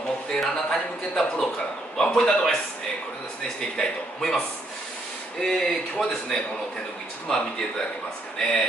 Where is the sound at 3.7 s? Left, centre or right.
Centre.